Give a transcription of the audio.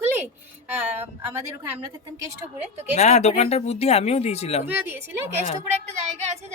খুলি আমাদের ওখানে আমরা থাকতাম কেষ্টপুরে, তো না, দোকানটার বুদ্ধি আমিও দিয়েছিলাম। তুমিও দিয়েছিলে। কেষ্টপুরে একটা জায়গা আছে।